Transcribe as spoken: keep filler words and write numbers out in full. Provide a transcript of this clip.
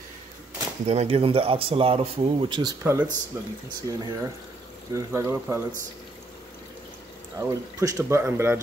And then I give them the axolotl food, which is pellets. Look, you can see in here. There's regular pellets. I would push the button, but I